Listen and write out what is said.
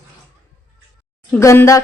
गंदा।